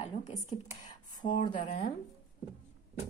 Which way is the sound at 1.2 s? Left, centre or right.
Left.